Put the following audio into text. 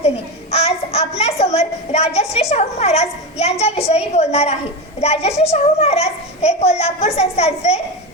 आज आपणासमोर राजर्षी शाहू महाराज यांच्याविषयी बोलणार आहे. राजर्षी शाहू महाराज हे कोल्हापूर संस्थानचे.